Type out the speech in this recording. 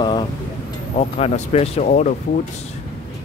All kind of special order foods.